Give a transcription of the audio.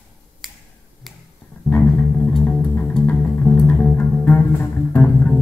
(no speech)